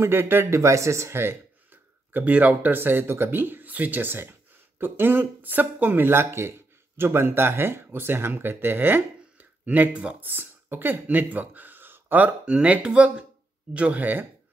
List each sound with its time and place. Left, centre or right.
0.0 s speech: right
0.6 s speech: right